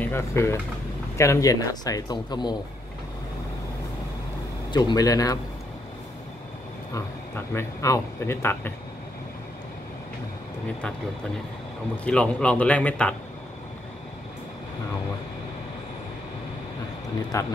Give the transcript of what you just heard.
นี่ก็คือแก้วน้ำเย็นนะใส่ตรงเทอร์โม จุ่มไปเลยนะครับ ตัดไหมเอ้าตัวนี้ตัดนะ ตัวนี้ตัดอยู่ตัวนี้เอาเมื่อกี้ลองตัวแรกไม่ตัด เอาวะ ตัวนี้ตัดนะ